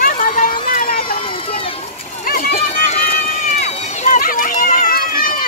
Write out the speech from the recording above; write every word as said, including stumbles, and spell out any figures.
¡Vamos, Dayanara!